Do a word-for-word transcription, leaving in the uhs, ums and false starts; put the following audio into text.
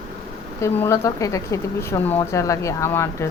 তো এই মূলা তরকারিটা খেতে ভীষণ মজা লাগে আমার।